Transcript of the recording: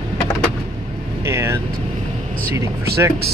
And seating for 6.